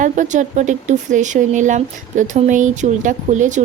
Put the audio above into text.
তারপর চটপট একটু ফ্রেশ হয়ে নিলাম। প্রথমেই চুলটা খুলে।